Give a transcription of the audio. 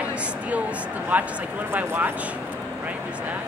Who steals the watch is like, you want to buy a watch? Right? There's that.